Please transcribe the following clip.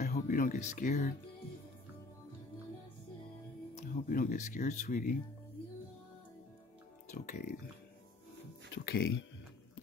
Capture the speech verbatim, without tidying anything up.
I hope you don't get scared. I hope you don't get scared, sweetie. It's okay. It's okay.